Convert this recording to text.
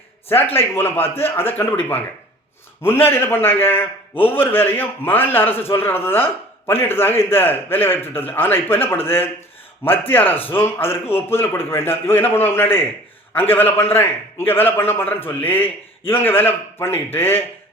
Satellite மூலம் பார்த்து அதை கண்டுபிடிப்பாங்க. முன்னாடி என்ன பண்ணாங்க? ஒவ்வொரு வேலையும் மாநில அரசு சொல்கிற இடத்த தான் பண்ணிட்டு இருந்தாங்க இந்த வேலை வாய்ப்பு திட்டத்தில். ஆனால் இப்போ என்ன பண்ணுது? மத்திய அரசும் அதற்கு ஒப்புதல் கொடுக்க வேண்டும். இவங்க என்ன பண்ணுவாங்க? முன்னாடி அங்கே வேலை பண்ணுறேன், இங்கே வேலை பண்ணுறேன்னு சொல்லி இவங்க வேலை பண்ணிக்கிட்டு.